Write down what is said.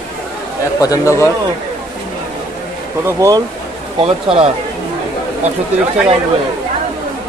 এক পছন্দ কর। ছোট ফুল পকেট ছাড়া 130 টাকা আসবে।